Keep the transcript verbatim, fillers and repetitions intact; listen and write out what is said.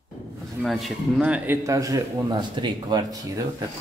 Значит, на этаже у нас три квартиры. Вот такой.